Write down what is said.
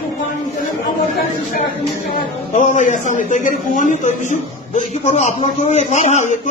اوا، اوا، یہِ ہسا تُہۍ کٔرِو فون یہِ، تُہۍ وٕچھِو، یہِ کوٚروٕ اپلوڈ کوٚروٕ ییٚتہِ واریاہو، ییٚتہِ۔